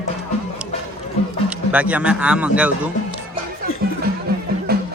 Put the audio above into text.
બાકી અમે આ મંગાવ્યું હતું.